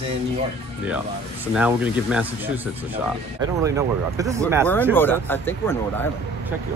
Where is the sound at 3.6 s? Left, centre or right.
Centre.